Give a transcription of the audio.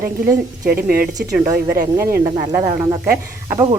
ആരെങ്കിലും ചെടി മേടിച്ചിട്ടുണ്ടോ, ഇവരെങ്ങനെയുണ്ട്, നല്ലതാണോന്നൊക്കെ. അപ്പോൾ.